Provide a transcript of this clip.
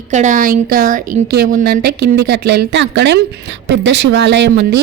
ఇక్కడ ఇంకేముందంటే కిందికి అట్లా వెళ్తే అక్కడే పెద్ద శివాలయం ఉంది.